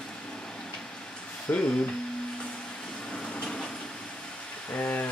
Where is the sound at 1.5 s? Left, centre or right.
Left.